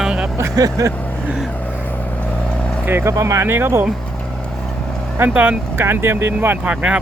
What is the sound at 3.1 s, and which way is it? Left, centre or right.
Speech, right.